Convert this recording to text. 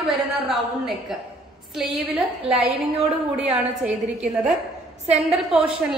വരുന്ന round neck, സ്ലീവില് ലൈനിങ്ങോട് കൂടിയാണ് ചെയ്തിരിക്കുന്നത്. സെന്റർ പോർഷനിൽ.